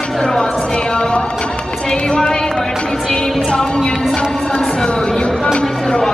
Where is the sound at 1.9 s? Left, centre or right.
Left.